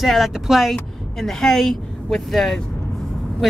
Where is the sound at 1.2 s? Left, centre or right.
Centre.